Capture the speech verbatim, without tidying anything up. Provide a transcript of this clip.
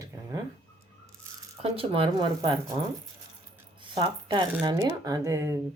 இருக்காங்க. கொஞ்சம் மொறு மொறுப்பாக இருக்கும். சாஃப்டாக இருந்தாலும் அது.